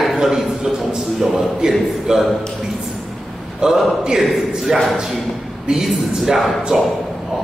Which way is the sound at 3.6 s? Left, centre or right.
Centre.